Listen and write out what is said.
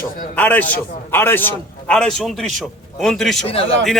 250, 250, 250, 2900, 2900, 3।